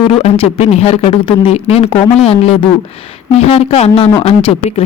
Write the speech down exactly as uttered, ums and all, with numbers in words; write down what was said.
అని చెప్పి నిహారిక అడుగుతుంది. నేను కోమలి అనలేదు, నిహారిక అన్నాను అని చెప్పి.